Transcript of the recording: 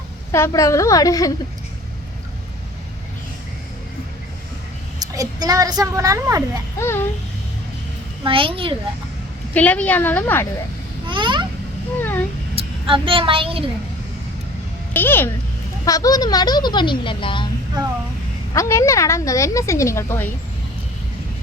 சாப்பிடாமலும் ஆடுவேன். எத்தனை வருஷம் போனாலும் ஆடுவேன். மயங்கிடுவேன். கிழவியானாலும் ஆடுவேன். அப்படியே மயங்கிடுவேன். ஏன் பாப்பா வந்து மடுவுக்கு பண்ணீங்களா? அங்க என்ன நடந்தது? என்ன செஞ்ச நீங்கள் போய்?